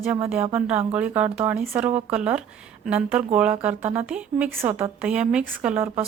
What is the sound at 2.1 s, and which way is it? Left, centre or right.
Speech, centre.